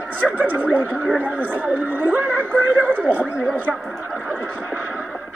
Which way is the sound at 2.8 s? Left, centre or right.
Right.